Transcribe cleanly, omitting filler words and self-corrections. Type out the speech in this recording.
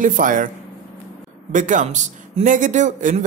Amplifier becomes negative in